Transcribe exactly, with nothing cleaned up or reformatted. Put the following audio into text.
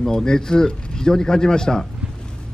の熱、非常に感じました。